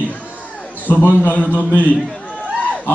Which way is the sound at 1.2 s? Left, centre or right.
Left.